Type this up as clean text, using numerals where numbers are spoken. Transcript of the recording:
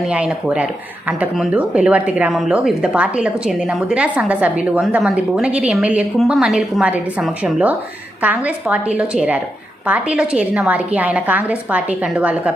ఆయన కోరారు. అంతకుముందు వెలువర్తి గ్రామంలో వివిధ పార్టీలకు చెందిన ముదిరాజ్ సంఘ సభ్యులు 100 మంది భువనగిరి ఎమ్మెల్యే కుంభం అనిల్ కుమార్ రెడ్డి సమక్షంలో కాంగ్రెస్ పార్టీలో చేరారు. పార్టీలో చేరిన వారికి ఆయన కాంగ్రెస్ పార్టీ కండువాలు.